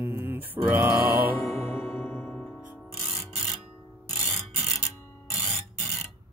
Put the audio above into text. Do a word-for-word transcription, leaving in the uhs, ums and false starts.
Frogs.